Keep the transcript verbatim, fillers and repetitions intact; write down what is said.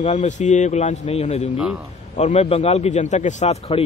बंगाल में सी ए ए को लॉन्च नहीं होने दूंगी और मैं बंगाल की जनता के साथ खड़ी।